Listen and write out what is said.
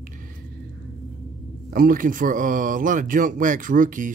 I'm looking for a lot of junk wax rookies.